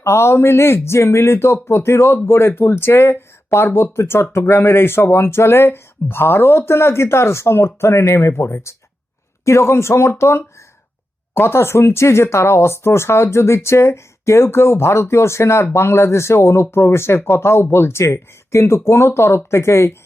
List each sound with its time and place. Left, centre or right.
0.0 s speech: left